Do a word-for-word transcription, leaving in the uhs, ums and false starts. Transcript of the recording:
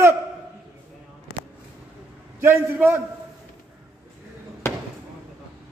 जय हिंद श्रीमान।